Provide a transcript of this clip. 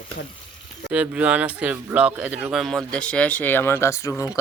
তো এভরিওয়ান, আজকের ব্লগ এতটুকুর মধ্যে শেষ। এই আমার গাছ রোপণ।